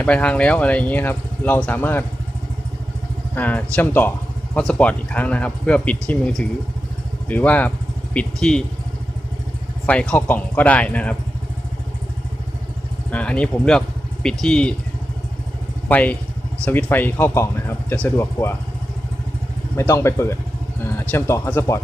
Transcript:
ปลายทางแล้วอะไรอย่างเงี้ยครับ เราสามารถ เชื่อมต่อ hotspot อีกครั้งนะครับ เพื่อปิดที่มือถือ หรือว่าปิดที่ ไฟเข้ากล่องก็ได้นะครับ อันนี้ผมเลือกปิดที่ ไฟสวิตช์ไฟเข้ากล่องนะครับ จะสะดวกกว่า ไม่ต้องไปเปิด เชื่อมต่อ hotspot.